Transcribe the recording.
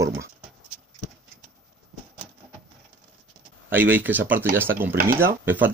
Forma. Ahí veis que esa parte ya está comprimida. Me falta